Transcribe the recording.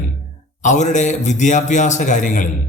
അവരുടെ വിദ്യാഭ്യാസ കാര്യങ്ങളിൽ.